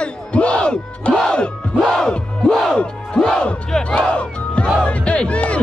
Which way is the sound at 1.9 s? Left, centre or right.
Centre.